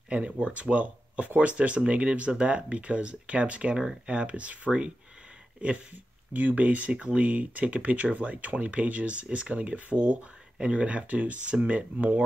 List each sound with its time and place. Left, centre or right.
0.1 s speech: right